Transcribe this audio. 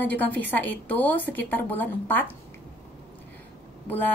Mengajukan visa itu sekitar bulan 4.